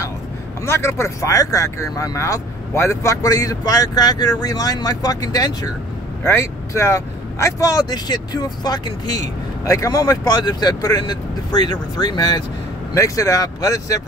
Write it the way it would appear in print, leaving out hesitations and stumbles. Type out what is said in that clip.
I'm not gonna put a firecracker in my mouth. Why the fuck would I use a firecracker to reline my fucking denture? Right? So I followed this shit to a fucking T. Like, I'm almost positive said put it in the freezer for 3 minutes, mix it up, let it sit.